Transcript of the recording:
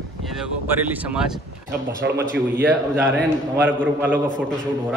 ये देखो बरेली समाज। अब भसड़ मची हुई है, अब जा रहे हैं, हमारे ग्रुप वालों का फोटो शूट हो रहा।